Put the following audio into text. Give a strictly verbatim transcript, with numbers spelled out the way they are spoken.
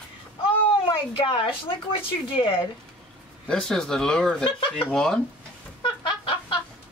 Oh my gosh, look what you did. This is the lure that she won.